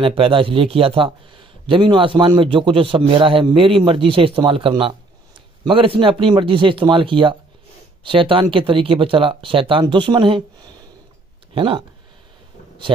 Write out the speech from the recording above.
ने पैदा इसलिए किया था, ज़मीन और आसमान में जो कुछ है सब मेरा है, मेरी मर्ज़ी से इस्तेमाल करना। मगर इसने अपनी मर्ज़ी से इस्तेमाल किया, शैतान के तरीके पर चला। शैतान दुश्मन है, है ना।